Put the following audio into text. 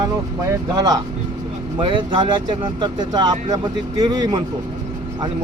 माणूस मयत झाला, मयत झाल्याच्या नंतर त्याचा आपल्यामध्ये तेरुई म्हणतो आणि.